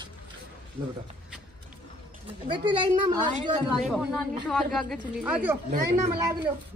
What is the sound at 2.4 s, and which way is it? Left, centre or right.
Speech, centre.